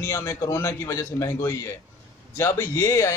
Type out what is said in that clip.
दुनिया में कोरोना की वजह से महंगाई है। जब ये आए।